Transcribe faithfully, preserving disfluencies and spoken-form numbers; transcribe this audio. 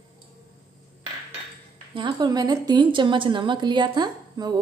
यहाँ पर मैंने तीन चम्मच नमक लिया था, मैं वो।